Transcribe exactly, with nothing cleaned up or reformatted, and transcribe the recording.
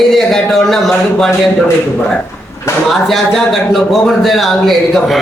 செய்தியை கேட்ட உடனே மருது பாண்டியன் சொல்லிட்டு போறார். நம்ம ஆசை ஆசையா கட்டின கோபுரத்தை ஆங்கிலம் எடுக்க போறார்.